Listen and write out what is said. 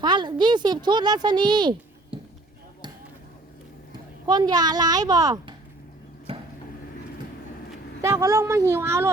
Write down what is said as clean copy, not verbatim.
20 ชุดรัชนี คนอย่าหลายบ่ เจ้าก็ลงมาหิวเอาโลด